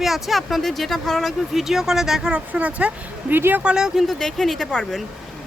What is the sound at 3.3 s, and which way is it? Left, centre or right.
Speech, right.